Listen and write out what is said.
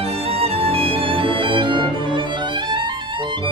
(no speech)